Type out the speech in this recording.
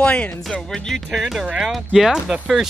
Plan. So when you turned around, the first